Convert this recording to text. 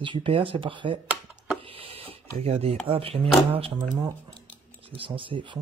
C'est super, c'est parfait. Et regardez, hop, je l'ai mis en marche, normalement, c'est censé fonctionner.